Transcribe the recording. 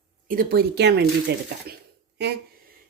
ഇത് പൊരിക്കാൻ വേണ്ടിയിട്ട് എടുക്കാം.